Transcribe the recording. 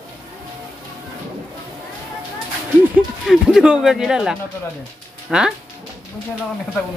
Hindi ko kakilala. Ha?